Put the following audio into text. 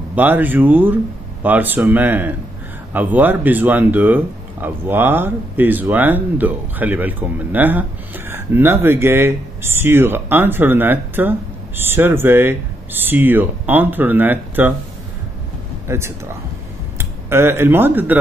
Par jour, par semaine. Avoir besoin de, avoir besoin de، خلي بالكم منها. Naviguer sur internet, surfer sur internet, etc. المواد.